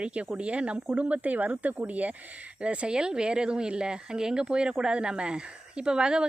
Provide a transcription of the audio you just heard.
அழிக்கக்கூடிய, நம் குடும்பத்தை வருத்தக்கூடிய செயல் வேறு எதுவும் இல்லை. அங்கே எங்கே போயிடக்கூடாது நம்ம. இப்போ வகை.